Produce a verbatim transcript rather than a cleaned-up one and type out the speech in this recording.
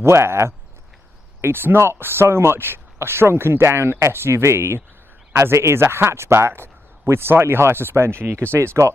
Where it's not so much a shrunken down S U V as it is a hatchback with slightly higher suspension. You can see it's got